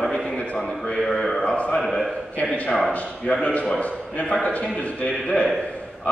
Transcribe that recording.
Everything that's on the gray area or outside of it can't be challenged. You have no choice. And in fact, that changes day to day.